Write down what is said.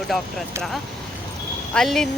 Doctor ಹತ್ರ. ಅಲ್ಲಿಂದ.